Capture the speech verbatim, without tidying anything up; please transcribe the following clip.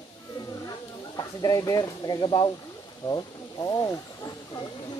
Taxi driver, taga-Gabaw. Oo. Oo.